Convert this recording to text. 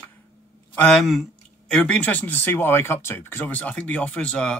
It would be interesting to see what I wake up to, because obviously I think the offers are